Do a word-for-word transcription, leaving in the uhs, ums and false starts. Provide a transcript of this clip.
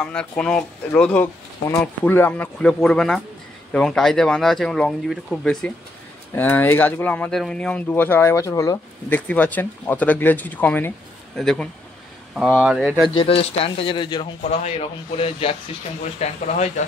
আপনার কোনো রোদ হোক, কোনো ফুল আপনার খুলে পড়বে না এবং টাইতে বাঁধা আছে এবং লংজিভিটি খুব বেশি। এই গাছগুলো আমাদের মিনিমাম দু বছর আড়াই বছর হলো, দেখতেই পাচ্ছেন অতটা গ্লেজ কিছু কমেনি, দেখুন। আর এটা যেটা স্ট্যান্ডটা যেটা যেরকম করা হয় এরকম করে জ্যাক সিস্টেম করে স্ট্যান্ড করা হয়।